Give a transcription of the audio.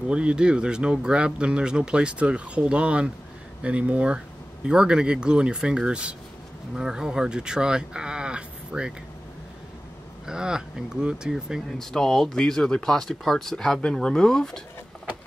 What do you do? There's no grab, then there's no place to hold on anymore. You are going to get glue on your fingers, no matter how hard you try. Ah, frick. Ah, and glue it to your finger. Installed. These are the plastic parts that have been removed.